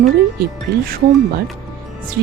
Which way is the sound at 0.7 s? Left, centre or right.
Right.